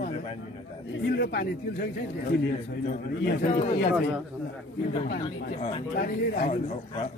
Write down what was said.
तिल र पानी, तिल छ कि छैन? तिल यहाँ छैन, यहाँ छ, यहाँ छ। पानी।